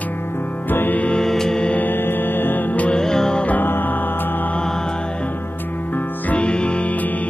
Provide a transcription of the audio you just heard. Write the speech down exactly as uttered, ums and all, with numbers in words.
When will I see?